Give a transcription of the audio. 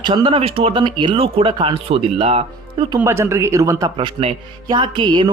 ಚಂದನ ವಿಷ್ಣುವರ್ಧನ್ ಎಲ್ಲೂ ಕೂಡ ಕಾಣಿಸೋದಿಲ್ಲ. ಇದು ತುಂಬಾ ಜನರಿಗೆ ಇರುವಂತಹ ಪ್ರಶ್ನೆ, ಯಾಕೆ, ಏನು?